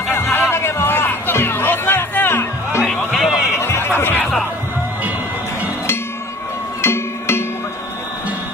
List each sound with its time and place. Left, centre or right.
0.1 s music: left
3.1 s a sound: centre
3.5 s music: left
6.8 s music: left